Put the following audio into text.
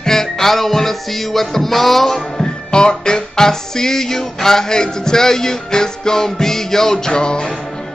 And I don't want to see you at the mall. Or if I see you, I hate to tell you, it's gonna be your jaw.